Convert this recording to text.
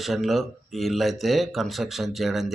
లో ఈ ఇల్లు అయితే కన్స్ట్రక్షన్ చేయడం.